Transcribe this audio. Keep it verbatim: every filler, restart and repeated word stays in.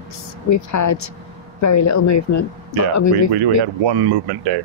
We've had very little movement. I mean, Yeah, we, we, we had one movement day.